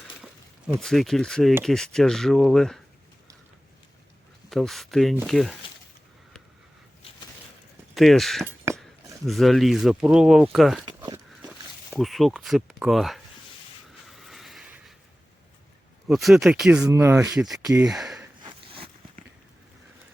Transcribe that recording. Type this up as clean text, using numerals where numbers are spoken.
Оце кільце якесь тяжоле, товстеньке. Теж залізо, проволока, кусок цепка. Оце такі знахідки.